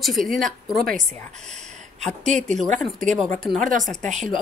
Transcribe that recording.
في ايدينا ربع ساعة. حطيت الوراك، أنا كنت جايبه وراك النهارده غسلتها حلو.